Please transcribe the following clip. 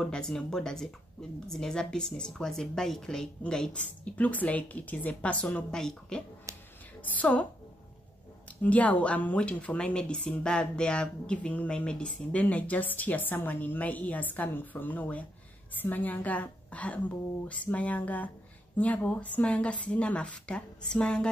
Zino boda zino eza business. It was a bike, like nga it looks like it is a personal bike, okay? So ndi awo, I'm waiting for my medicine, but they are giving me my medicine. Then I just hear someone in my ears coming from nowhere, simanyanga mbu, simanyanga nyabo, simanyanga sirina mafuta, simanyanga.